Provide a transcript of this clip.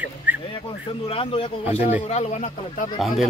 Ya cuando estén durando, ya cuando vayan a durar, lo van a calentar de más.